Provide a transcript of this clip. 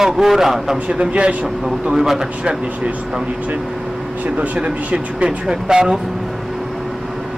Góra, tam 70, no bo to chyba tak średnio się jeszcze tam liczy, się do 75 hektarów.